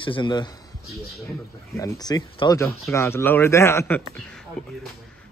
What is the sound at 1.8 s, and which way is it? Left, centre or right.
A man's voice, centre.